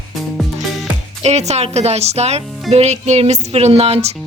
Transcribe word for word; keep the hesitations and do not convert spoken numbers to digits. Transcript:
Evet arkadaşlar, böreklerimiz fırından çıktı.